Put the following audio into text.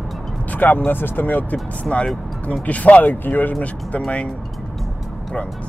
Trocar mudanças também é outro tipo de cenário que não quis falar aqui hoje, mas que também, pronto.